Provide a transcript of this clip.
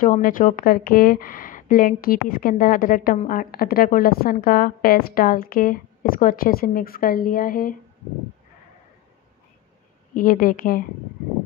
जो हमने चॉप करके ब्लेंड की थी, इसके अंदर अदरक और लहसुन का पेस्ट डाल के इसको अच्छे से मिक्स कर लिया है। ये देखें।